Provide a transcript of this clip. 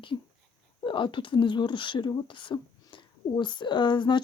А тут внизу розширюватися. Ось, значить.